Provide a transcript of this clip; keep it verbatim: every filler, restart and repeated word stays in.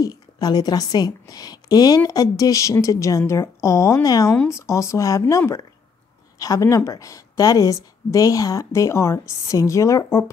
La letra C. In addition to gender, all nouns also have number. Have a number. That is, they have they are singular or